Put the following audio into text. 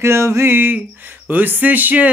कभी उस।